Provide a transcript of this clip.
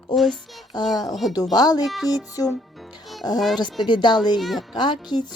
Ось, годували кіцю, розповідали, яка кіця.